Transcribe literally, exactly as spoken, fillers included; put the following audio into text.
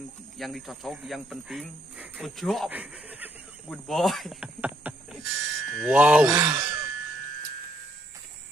Yang dicocok, yang penting good job. Good boy. Wow.